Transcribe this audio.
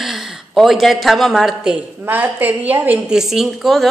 Hoy ya estamos a martes, martes día 25 de